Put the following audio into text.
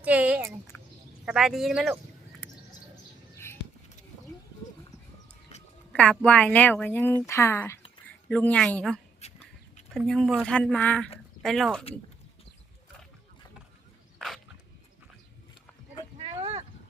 เจอันนี้ สบายดีไหมลูก กราบไหว้แล้วก็ยังท่า ลุงใหญ่เนาะ เพิ่นยังบ่ทันมาไปหลอกอีก.